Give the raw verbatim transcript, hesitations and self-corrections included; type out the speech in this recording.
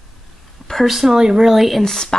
Personally really inspired.